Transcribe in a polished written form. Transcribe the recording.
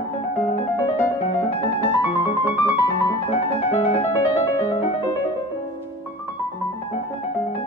(no speech)